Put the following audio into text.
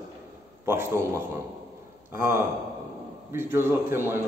Başda olmaqla. Ha, bir gözəl tema ilə.